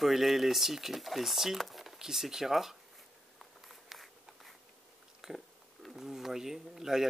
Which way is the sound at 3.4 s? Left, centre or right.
Centre.